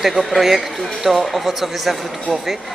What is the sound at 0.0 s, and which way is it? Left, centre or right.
Speech, centre.